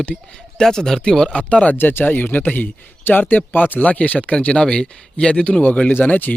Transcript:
होती. त्याच धर्तीवर आता राज्याच्या योजनेतही 4 ते 5 लाख या शेतकऱ्यांची नावे यादीतून वगळली जाण्याची.